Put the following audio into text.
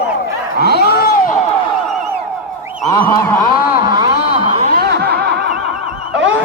ఆహాహా.